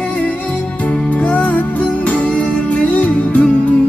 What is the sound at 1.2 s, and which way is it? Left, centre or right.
Music, left.